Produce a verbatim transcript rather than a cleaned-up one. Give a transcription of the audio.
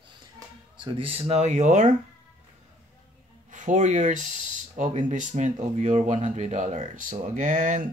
So this is now your four years of investment of your one hundred dollars. So again,